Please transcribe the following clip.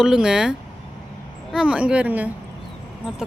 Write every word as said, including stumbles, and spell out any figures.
சொல்லுங்க. ஆமாம், இங்கே வருங்க. மற்ற.